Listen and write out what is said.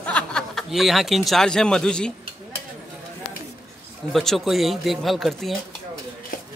ये यहाँ के इंचार्ज हैं मधु जी, बच्चों को यही देखभाल करती हैं।